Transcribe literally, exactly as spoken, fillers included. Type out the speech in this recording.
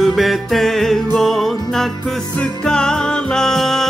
べてをなくすから。